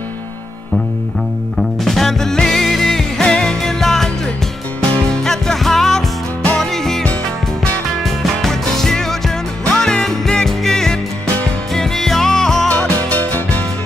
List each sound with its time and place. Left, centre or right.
1.9 s music: centre
5.1 s music: centre
12.6 s music: centre